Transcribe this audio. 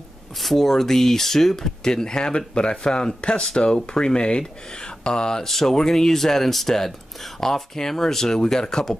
For the soup, didn't have it, but I found pesto pre-made, so we're going to use that instead. Off camera, we got a couple